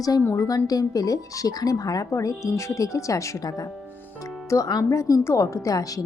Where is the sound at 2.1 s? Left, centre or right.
Left.